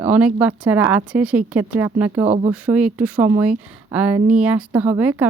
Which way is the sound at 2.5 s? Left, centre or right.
Centre.